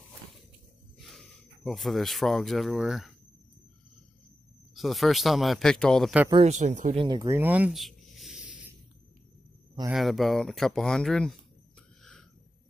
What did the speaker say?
Hopefully there's frogs everywhere. So the first time I picked all the peppers, including the green ones, I had about a couple hundred.